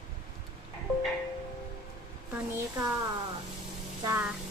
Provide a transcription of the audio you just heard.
ตอนนี้ก็ จะ